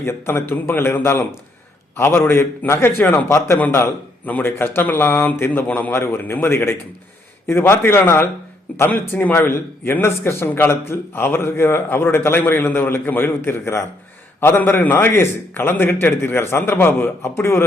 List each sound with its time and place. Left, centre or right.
0.0 s speech: left
4.3 s speech: left
5.9 s speech: left